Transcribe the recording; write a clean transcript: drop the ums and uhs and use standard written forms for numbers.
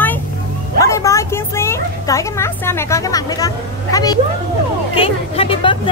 Birthday boy Kingsley, cởi cái mask ra mẹ coi cái mặt đi con. Happy King, happy birthday.